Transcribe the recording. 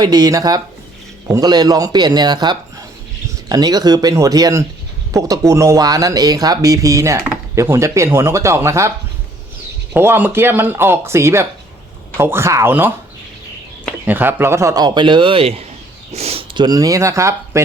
ดีนะครับ ผมก็เลยลองเปลี่ยนเนี่ยนะครับ อันนี้ก็คือเป็นหัวเทียนพวกตระกูลโนวานั่นเองครับ BP เนี่ยเดี๋ยวผมจะเปลี่ยนหัวนกกระจอกนะครับ เพราะว่าเมื่อกี้มันออกสีแบบขาวๆเนาะ นี่ครับ เราก็ถอดออกไปเลย ส่วนนี้นะครับเป็น